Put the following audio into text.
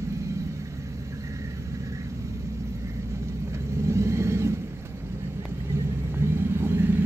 (no speech)